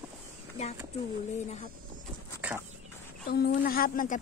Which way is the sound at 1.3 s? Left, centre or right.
Left.